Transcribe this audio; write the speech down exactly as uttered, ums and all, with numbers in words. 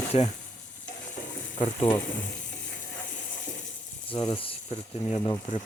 Картоплю. Зараз перед тим я дав.